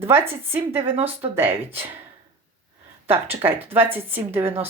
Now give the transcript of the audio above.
27,99. Так, чекайте, 27,99.